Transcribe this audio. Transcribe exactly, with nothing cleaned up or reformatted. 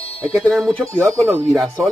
Hay que tener mucho cuidado con los virasoles.